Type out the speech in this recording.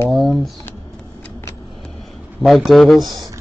Lions. Mike Davis.